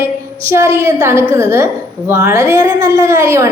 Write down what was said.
ശരീരം തണുക്കുന്നത് വളരെയേറെ നല്ല കാര്യമാണ്.